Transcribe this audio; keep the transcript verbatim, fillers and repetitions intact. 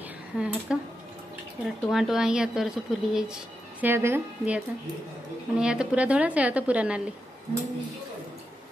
ହଁ, ହାତ ପୁରା ଟୁଆଁ ଟୁଆଁ ହେଇକି ହାତରେ ସବୁ ଫୁଲି ଯାଇଛି। ସେ ହାତ ଦେଖ, ଦି ହାତ, ମାନେ ଏ ହାତ ପୁରା ଧଳା, ସେ ହାତ ପୁରା ନାଲି।